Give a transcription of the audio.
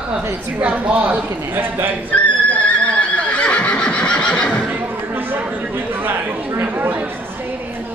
But it's worth looking at. That's Dave.